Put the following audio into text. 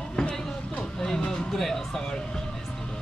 反対側と対側ぐらいの差はあるかもしれないですけど。